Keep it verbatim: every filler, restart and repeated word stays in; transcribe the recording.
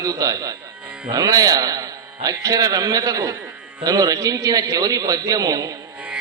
చెందుతాయి. నన్నయ అక్షర రమ్యతకు తను రచించిన చివరి పద్యము.